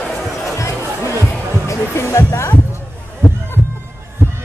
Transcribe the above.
Anything like that?